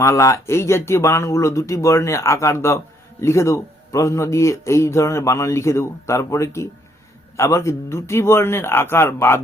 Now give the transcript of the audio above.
মালা এই জাতীয় বানানগুলো দুটি বর্ণে আকার দাও, লিখে দেবো। প্রশ্ন দিয়ে এই ধরনের বানান লিখে দেবো। তারপরে কি আবার কি দুটি বর্ণের আকার বাদ।